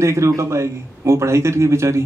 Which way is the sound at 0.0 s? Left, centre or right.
Right.